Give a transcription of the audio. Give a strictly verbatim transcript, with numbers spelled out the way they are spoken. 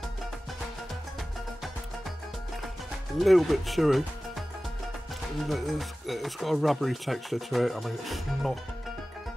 A little bit chewy. It's, it's got a rubbery texture to it. I mean, it's not